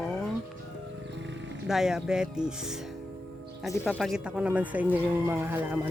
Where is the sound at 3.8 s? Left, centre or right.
Centre.